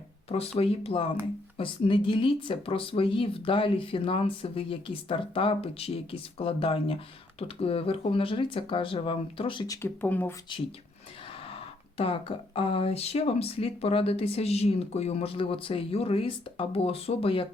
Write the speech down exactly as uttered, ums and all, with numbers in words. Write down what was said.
Про свої плани. Ось не діліться про свої вдалі фінансові якісь стартапи чи якісь вкладання. Тут е, Верховна Жриця каже вам: трошечки помовчіть. Так, а ще вам слід порадитися з жінкою, можливо, це юрист або особа, яка